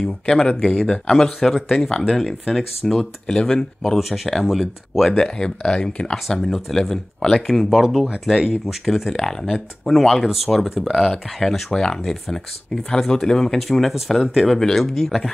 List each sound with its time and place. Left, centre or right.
0.0 s speech: centre
1.0 s speech: centre
4.0 s speech: centre
5.1 s speech: centre
6.5 s speech: centre
9.1 s speech: centre
11.7 s speech: centre
13.6 s speech: centre